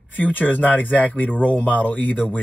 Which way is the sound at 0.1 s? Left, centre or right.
Left.